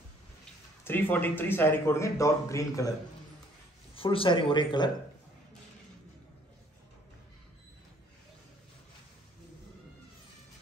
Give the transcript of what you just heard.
343 saree கோடுங்க. Dark green colour. Full saree ஒரே colour.